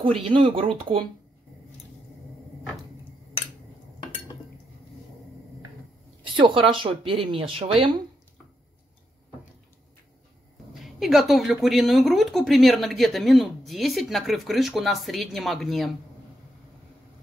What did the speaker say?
Куриную грудку. Все хорошо перемешиваем. И готовлю куриную грудку примерно где-то минут 10, накрыв крышку на среднем огне.